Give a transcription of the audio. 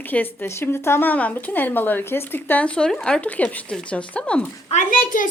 Kesti. Şimdi tamamen bütün elmaları kestikten sonra artık yapıştıracağız, tamam mı? Anne.